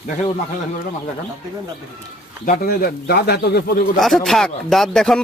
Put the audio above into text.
দেখেন ওর মাথা দেখেন, ওটা মাথা দেখান। দাঁতটা দাঁত এত। আচ্ছা থাক, দাঁত দেখানো।